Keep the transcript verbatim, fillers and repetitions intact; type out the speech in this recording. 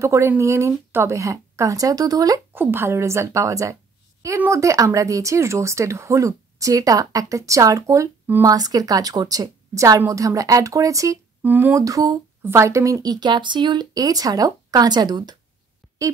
করে নিয়ে নিন, তবে হ্যাঁ, কাঁচা দুধ হলে খুব ভালো রেজাল্ট পাওয়া যায়। এর মধ্যে আমরা দিয়েছি রোস্টেড হলুদ, যেটা একটা চারকোল মাস্কের কাজ করছে, যার মধ্যে আমরা অ্যাড করেছি মধু, vitamin E capsule, এছাড়াও কাঁচা দুধ। এই।